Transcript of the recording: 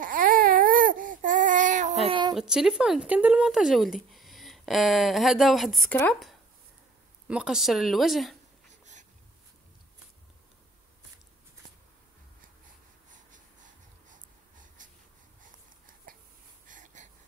هاك بغيت التليفون كندير المونتاج ولدي. هذا واحد scrub مقشر للوجه.